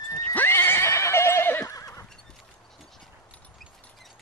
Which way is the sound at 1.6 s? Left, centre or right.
Left.